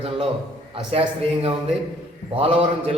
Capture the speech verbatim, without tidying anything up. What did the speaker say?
లో అశాస్త్రీయంగా ఉంది. పోలవరం జిల్లా.